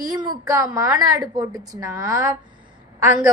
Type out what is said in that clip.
திமுக மாநாடு போட்டுச்சுன்னா அங்க.